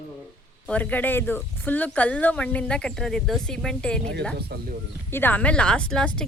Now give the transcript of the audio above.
ಹೊರ್ಗಡೆ ಇದು ಫುಲ್ಲು ಕಲ್ಲು ಮಣ್ಣಿಂದ ಕಟ್ಟಿರೋದಿದ್ದು, ಸಿಮೆಂಟ್ ಏನಿಲ್ಲ. ಇದು ಆಮೇಲೆ ಲಾಸ್ಟಿಗೆ.